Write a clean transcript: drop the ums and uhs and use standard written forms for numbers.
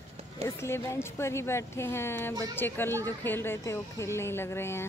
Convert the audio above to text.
इसलिए बेंच पर ही बैठे हैं। बच्चे कल जो खेल रहे थे वो खेलने ही लग रहे हैं।